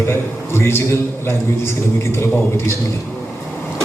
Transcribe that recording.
Regional language സിനിമയ്ക്ക് ഇത്ര competition ഇല്ല.